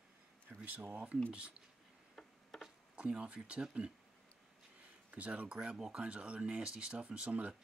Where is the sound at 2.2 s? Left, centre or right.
Centre.